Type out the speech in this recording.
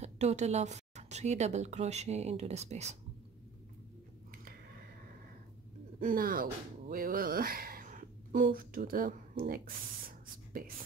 total of 3 double crochet into the space. Now we will move to the next space.